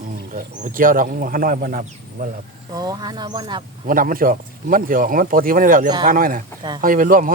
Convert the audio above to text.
ก็บ่เกี่ยวดอกฮานอยบ่นับบ่รับ โอ้ ฮานอยบ่นับ บ่นับ มันสิออก มันปกติมันอยู่แล้วเรื่องฮานอยน่ะ จ้ะ เฮาอย่าไปร่วม